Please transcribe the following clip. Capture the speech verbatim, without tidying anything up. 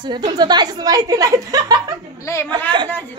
तुमचं दाजीच माहिती नाही. लय मला.